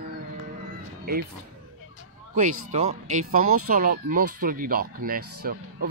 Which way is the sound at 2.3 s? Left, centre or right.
Right.